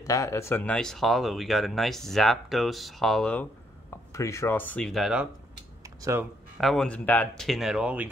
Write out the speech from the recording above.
That's a nice holo. We got a nice Zapdos holo. I'm pretty sure I'll sleeve that up. So that one's in bad tin at all. We